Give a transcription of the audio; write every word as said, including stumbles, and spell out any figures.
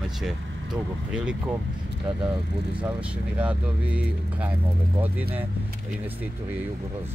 Će drugom prilikom, kada budu završeni radovi, krajem ove godine. Investitor je Jugoroz.